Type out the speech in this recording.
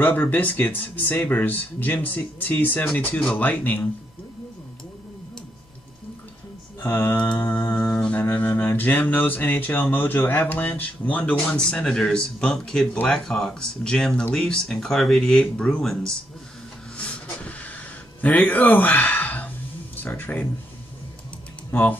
Rubber Biscuits, Sabres, Jim T72, the Lightning. Jam Nose NHL Mojo Avalanche, 1-1 Senators, Bump Kid Blackhawks, Jam the Leafs, and Carve 88 Bruins. There you go. Start trading. Well,